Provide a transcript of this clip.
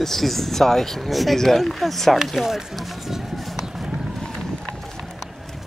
Ist dieses Zeichen, dieser Zacken.